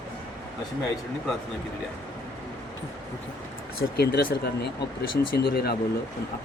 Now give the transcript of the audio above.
अशी मी आईचरणी प्रार्थना केलेली आहे. सर, केंद्र सरकारने ऑपरेशन सिंदूर हे राबवलं, पण.